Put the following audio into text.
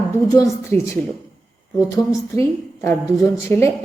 দুজন স্ত্রী ছিল। প্রথম স্ত্রী, তার দুজন ছেলে।